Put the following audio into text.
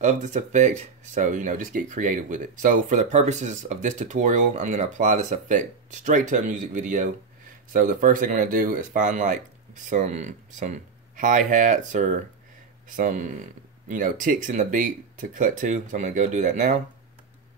Of this effect, so you know, just get creative with it. So for the purposes of this tutorial, I'm going to apply this effect straight to a music video. So the first thing I'm going to do is find like some hi-hats or some, you know, ticks in the beat to cut to. So I'm going to go do that now.